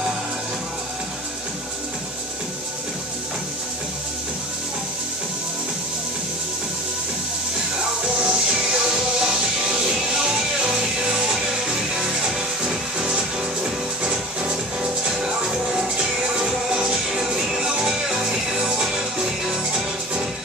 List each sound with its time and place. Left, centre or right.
8.2 s music: centre